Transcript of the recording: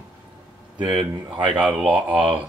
Then I got a